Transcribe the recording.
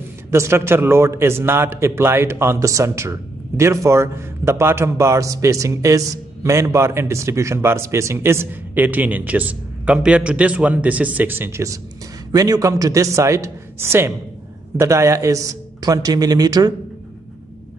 The structure load is not applied on the center. Therefore, the bottom bar spacing is, main bar and distribution bar spacing is 18 inches. Compared to this one, this is 6 inches. When you come to this side, same, the dia is 20 millimeter.